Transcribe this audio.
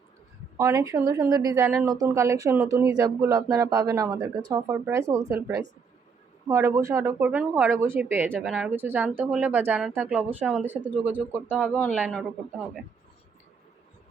অনেক সুন্দর সুন্দর ডিজাইনের নতুন কালেকশন, নতুন হিজাবগুলো আপনারা পাবেন আমাদের কাছে offer price, wholesale price. ঘরে বসে অর্ডার করবেন, ঘরে বসেই পেয়ে যাবেন। আর কিছু জানতে হলে বা জানার থাকলে অবশ্যই আমাদের সাথে যোগাযোগ করতে হবে, অনলাইন অর্ডার করতে হবে।